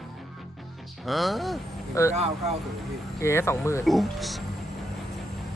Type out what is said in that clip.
เออ 990พี่ เอ20,000